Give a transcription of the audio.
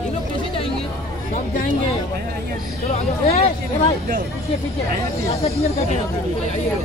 ये लोग कैसे जाएंगे? सब जाएंगे। चलो ए भाई, पीछे पीछे रास्ता क्लियर करके।